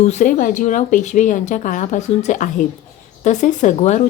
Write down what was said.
दुसरे बाजीराव पेशवे यांच्या काळापासूनचे आहेत. तसेच सगवारू.